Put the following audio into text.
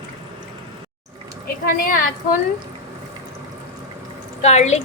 এখানে এখন গার্লিক।